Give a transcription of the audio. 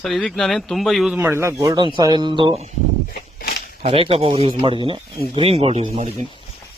Sir, ಇದಕ್ಕೆ ನಾನೇನು ತುಂಬ ಯೂಸ್ ಮಾಡಿಲ್ಲ. ಗೋಲ್ಡನ್ ಸಾಯಿಲ್ದು areca power use ಮಾಡಿದ್ದೀನಿ, green gold use ಮಾಡಿದ್ದೀನಿ.